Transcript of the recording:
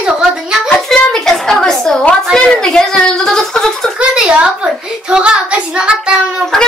저거든요. 아, 틀렸는데 계속 하고 있어. 와, 틀렸는데 계속. 근데 여러분, 저가 아까 지나갔다면.